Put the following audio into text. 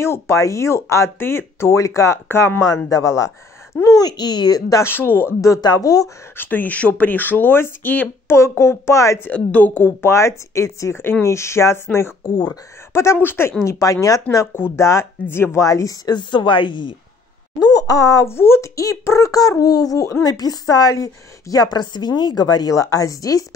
Поил, а ты только командовала. Ну и дошло до того, что еще пришлось и покупать, докупать этих несчастных кур, потому что непонятно, куда девались свои. Ну, а вот и про корову написали. Я про свиней говорила, а здесь